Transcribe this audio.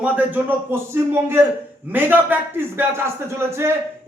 তোমাদের জন্য পশ্চিমবঙ্গের mega practice batch আসতে চলেছে।